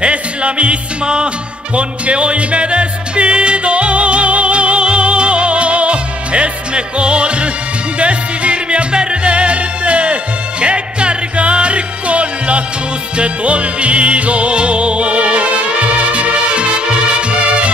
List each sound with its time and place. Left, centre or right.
0.0 s music: right